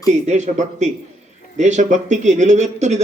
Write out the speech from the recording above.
దేశభక్తికి నిలువెత్తు.